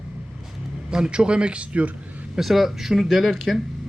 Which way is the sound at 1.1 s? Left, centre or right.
Right.